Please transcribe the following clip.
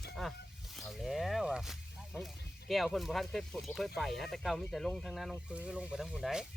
อ่ะ เอาแล้วอ่ะ น้องแก้วเพิ่นบ่ทันเคย บ่เคยไปนะ แต่เก่ามีแต่ลงทางนาน้องคือ ลงไปทางພຸ້ນใด